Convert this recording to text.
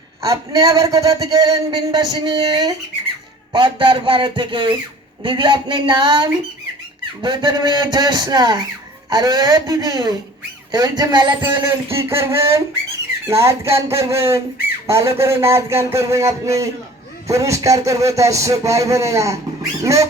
আপনি আবার কোথা থেকে এলেন বিনবাসী নিয়ে? পদ্মার পাড়ে থেকে। দিদি, আপনি নাম? বেদের মেয়ে জ্যোৎস্না। আরে ও দিদি, এই যে মেলাতে এলেন, কি করবেন? নাচ গান করবেন। ভালো করে নাচ গান করবেন আপনি, পুরস্কার করবে দর্শক ভাই বোনেরা। লোক।